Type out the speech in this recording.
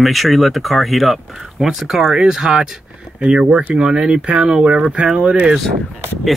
Make sure you let the car heat up. Once the car is hot and you're working on any panel, whatever panel it is, if